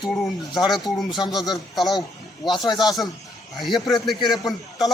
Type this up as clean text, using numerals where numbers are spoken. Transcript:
तोडून, झाडं तोडून समजा जर तलाव वाचवायचा असेल हे प्रयत्न केले, पण तलाव.